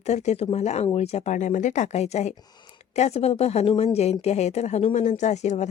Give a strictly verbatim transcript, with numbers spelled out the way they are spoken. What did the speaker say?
तर ते तुम्हाला आंघोळीच्या पाण्यामध्ये टाकायचं आहे. त्याचबरोबर हनुमान जयंती आहे, तर हनुमानांचा आशीर्वाद.